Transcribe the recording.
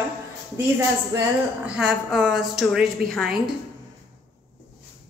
These as well have a storage behind.